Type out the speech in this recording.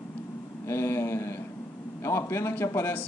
É uma pena que aparece.